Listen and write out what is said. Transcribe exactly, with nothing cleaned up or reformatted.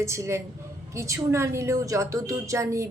ছিলেন। কিছু না নিলেও যতদূর জানি।